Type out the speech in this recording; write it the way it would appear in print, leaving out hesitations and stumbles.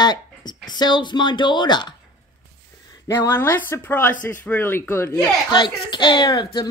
That sells my daughter. Now, unless the price is really good and it takes care of the